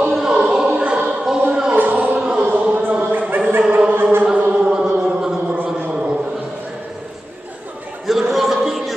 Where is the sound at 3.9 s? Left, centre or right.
Right.